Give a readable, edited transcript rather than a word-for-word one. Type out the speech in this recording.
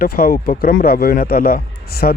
हा उपक्रम राबविण्यात आला.